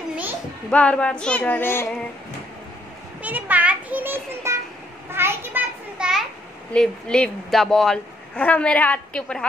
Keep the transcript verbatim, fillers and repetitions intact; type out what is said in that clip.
बार बार सो जा रहे हैं। मेरी बात ही नहीं सुनता, भाई की बात सुनता है। Leave leave the ball. हाँ, मेरे हाथ के ऊपर।